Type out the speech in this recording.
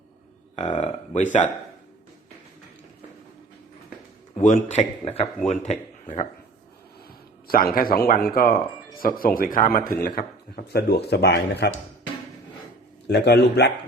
บริษัท เวิร์นเทคนะครับเวิร์นเทคนะครับ สั่งแค่2 วันก็ส่งสินค้ามาถึงแล้วครับนะครับ สะดวกสบายนะครับ แล้วก็รูปลักษณ์